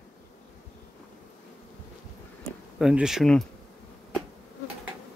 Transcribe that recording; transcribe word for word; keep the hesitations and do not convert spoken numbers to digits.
Önce şunun.